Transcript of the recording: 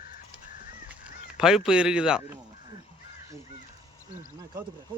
பழுப்பு இருக்குதான். கவுத்து.